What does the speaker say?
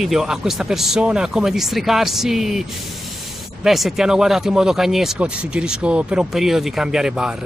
A questa persona come districarsi? Beh, se ti hanno guardato in modo cagnesco ti suggerisco per un periodo di cambiare bar.